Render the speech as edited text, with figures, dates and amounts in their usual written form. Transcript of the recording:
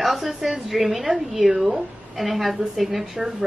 It also says Dreaming of You, and it has the signature